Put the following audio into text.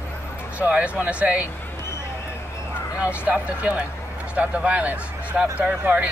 So I just want to say, stop the killing, stop the violence, stop third party.